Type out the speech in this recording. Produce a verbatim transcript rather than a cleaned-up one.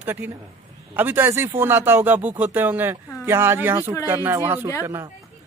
कठिन है? अभी तो ऐसे ही फोन आता होगा, बुक होते होंगे कि हाँ आज यहाँ शूट करना है, वहाँ शूट करना है।